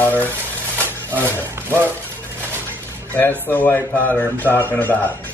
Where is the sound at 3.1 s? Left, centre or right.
Left.